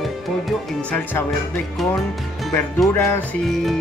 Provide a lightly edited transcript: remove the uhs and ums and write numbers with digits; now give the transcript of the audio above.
Pollo en salsa verde con verduras y